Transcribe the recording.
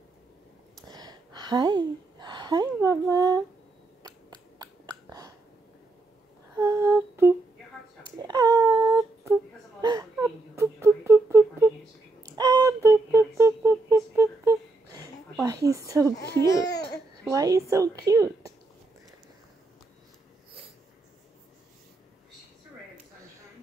Hi. Hi, Mama. Ah, boop. Ah, boop. Ah, boop, boop, boop, boop, boop. Ah, boop, boop, boop, boop, boop, boop, boop. Why he's so cute? Why he's so cute? She's a ray of sunshine.